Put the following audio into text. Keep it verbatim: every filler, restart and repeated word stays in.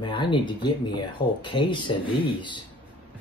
Man, I need to get me a whole case of these.